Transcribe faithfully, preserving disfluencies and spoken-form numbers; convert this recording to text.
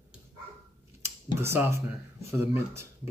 The softener for the mint.